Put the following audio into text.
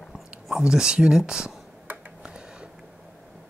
of this unit.